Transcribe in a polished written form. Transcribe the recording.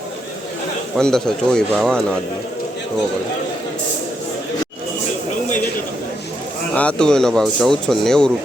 1524 ભાવ આનો આજનો. જોવો પડે. આ તુવેરનો ભાવ 1490 રૂપિયા.